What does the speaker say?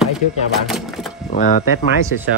Máy trước nha bạn. Test máy sơ sơ.